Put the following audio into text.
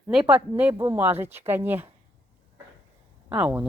Не бумажечка, ні. А он.